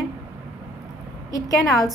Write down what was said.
It can also